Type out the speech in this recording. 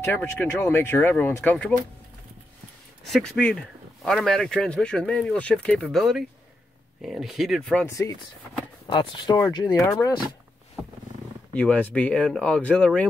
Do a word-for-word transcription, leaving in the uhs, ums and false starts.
Temperature control to make sure everyone's comfortable. Six-speed automatic transmission with manual shift capability and heated front seats. Lots of storage in the armrest. U S B and auxiliary.